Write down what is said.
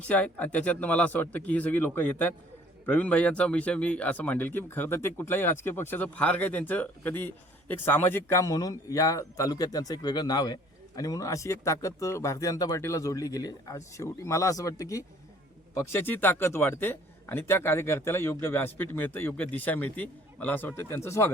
आहेत आणि त्याच्यातनं मला असं वाटतं की ही सगळी लोकं येत आहेत. प्रवीण भैयांचा विषय मी असं मांडेल की खरं तर ते कुठल्याही राजकीय पक्षाचं फार काही त्यांचं कधी एक सामाजिक काम म्हणून या तालुक्यात त्यांचं एक वेगळं नाव आहे आणि म्हणून अशी एक ताकद भारतीय जनता पार्टीला जोडली गेली. आज शेवटी मला असं वाटतं की पक्षाची ताकद वाढते आणि त्या कार्यकर्त्याला योग्य व्यासपीठ मिळतं, योग्य दिशा मिळते. मला असं वाटतं त्यांचं स्वागत.